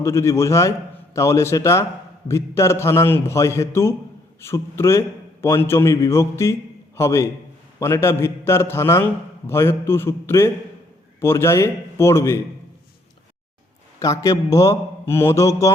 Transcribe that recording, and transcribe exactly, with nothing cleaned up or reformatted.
যদি বোঝায়, তাহলে সেটা ভিত্তার্থানাং ভয় হেতু সূত্রে পঞ্চমী বিভক্তি হবে, মানে এটা ভিত্তার্থানাং ভয়হেতু সূত্রে পর্যায়ে পড়বে। কাকেভ্য মোদকং।